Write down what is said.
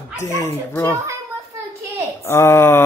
Dang, bro. Kill him with the kids.